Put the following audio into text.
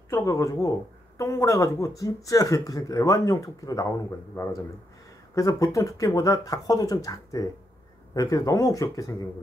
들어가가지고 동그래가지고 진짜 애완용 토끼로 나오는 거예요, 말하자면. 그래서 보통 토끼보다 다 커도 좀 작대. 그래서 너무 귀엽게 생긴 거예요.